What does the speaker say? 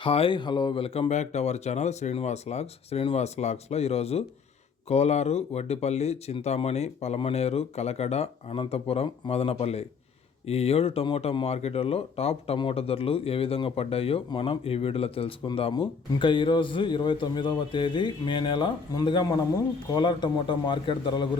Hi, hello, welcome back to our channel Srinivas vlogs. Srinivas లాగ్స్లో ఈరోజు కోలారు, వడ్డిపల్లి, చింతామణి, పలమనేరు, కలకడ, అనంతపురం, మదనపల్లి ఈ 7 tomato మార్కెట్లలో top tomato ధరలు ఏ విధంగా పడ్డాయో మనం ఈ వీడియోలో తెలుసుకుందాము. ఇంకా ఈరోజు 29వ తేదీ మే నెల. ముందుగా మనము కోలారు టమోటా మార్కెట్ ధరల గురించి.